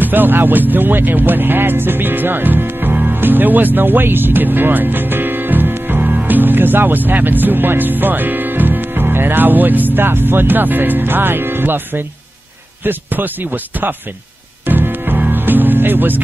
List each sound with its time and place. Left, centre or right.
0.0 s music: right
12.8 s a man's voice: right
14.7 s music: right